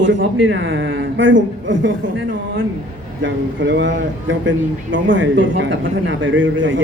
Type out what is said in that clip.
ตัวท็อปนี่นะ ไม่ผม แน่นอน ยังเขาเรียกว่ายังเป็นน้องใหม่ ตัวท็อปแต่พัฒนาไปเรื่อยๆ